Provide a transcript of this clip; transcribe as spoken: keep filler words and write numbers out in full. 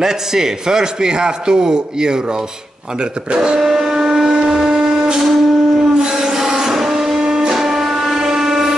Let's see. First we have two euros under the press.